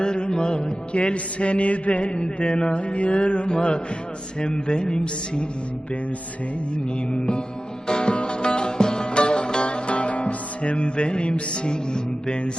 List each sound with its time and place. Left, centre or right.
0.0 s music: left
2.1 s music: left
7.1 s music: left